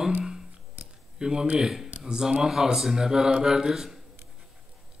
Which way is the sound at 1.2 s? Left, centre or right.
Centre.